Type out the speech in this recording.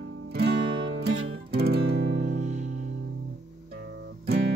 (no speech)